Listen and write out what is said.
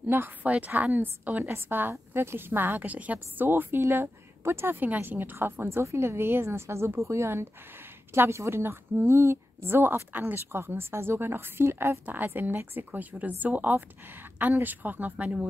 Noch voll Tanz und es war wirklich magisch. Ich habe so viele Butterfingerchen getroffen und so viele Wesen. Es war so berührend. Ich glaube, ich wurde noch nie so oft angesprochen. Es war sogar noch viel öfter als in Mexiko. Ich wurde so oft angesprochen auf meine